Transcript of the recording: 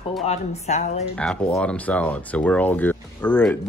Apple autumn salad. Apple autumn salad. So we're all good. All right,